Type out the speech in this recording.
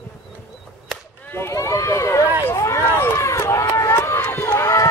Go, go, go, go, go. Nice, nice.